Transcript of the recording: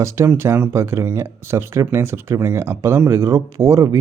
First time channel பார்க்குறவங்க subscribe பண்ணுங்க. அப்போ தான் ரெகுலராக போகிற.